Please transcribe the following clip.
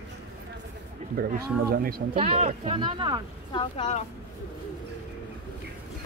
Bravissimo Gianni Santandrea. Ciao, ciao nonna. Ciao caro.